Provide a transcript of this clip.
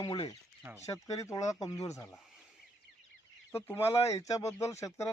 मुळे शेतकरी थोडा कमजोर झाला. तर तुम्हाला याच्याबद्दल शेतकऱ्यांना.